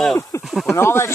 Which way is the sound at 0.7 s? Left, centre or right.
Left.